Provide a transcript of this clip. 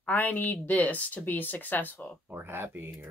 I need this to be successful. Or happy.